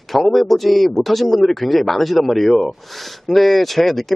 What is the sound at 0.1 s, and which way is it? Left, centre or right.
A man's voice, centre.